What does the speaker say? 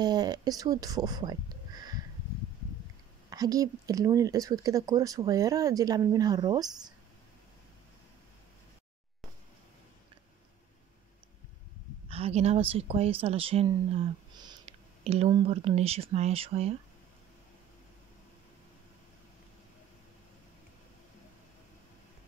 أسود في off white. هجيب اللون الأسود كده كورة صغيرة دي اللي هعمل منها الراس. هعجنها بس كويس علشان اللون برضو ناشف معايا شوية.